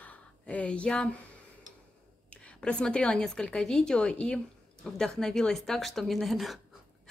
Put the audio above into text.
Я просмотрела несколько видео и вдохновилась так, что мне, наверное,